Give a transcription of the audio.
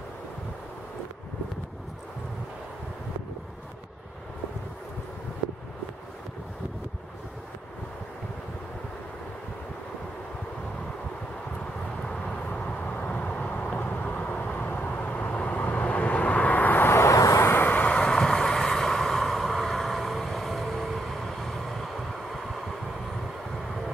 (no speech)